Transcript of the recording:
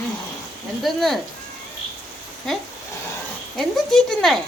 എന്തെന്ന്? എന്ത് ചീറ്റുന്നേ?